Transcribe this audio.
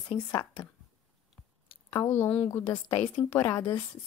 Sensata. Ao longo das 10 temporadas,